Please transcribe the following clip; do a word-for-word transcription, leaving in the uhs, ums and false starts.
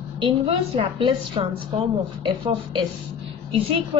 Inverse Laplace transform of f of s is equal.